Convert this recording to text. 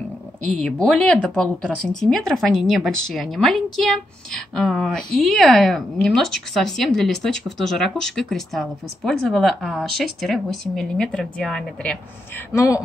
и более, до 1,5 сантиметров. Они небольшие, они маленькие. И немножечко совсем для листочков тоже ракушек и кристаллов использовала 6-8 миллиметров в диаметре. Ну,